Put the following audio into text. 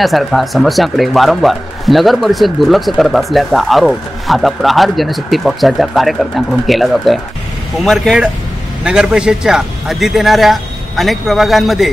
यासारख्या समस्यांकडे वारंवार नगर परिषद दुर्लक्ष करत असल्याचा आरोप आता प्रहार जनशक्ती पक्षाच्या कार्यकर्त्यांकडून केला जातोय. उमरखेड नगरपरिषदेच्या हद्दीत येणाऱ्या अनेक प्रभागांमध्ये.